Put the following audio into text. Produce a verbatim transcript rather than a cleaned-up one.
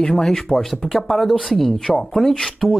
Mesma resposta, porque a parada é o seguinte, ó, quando a gente estuda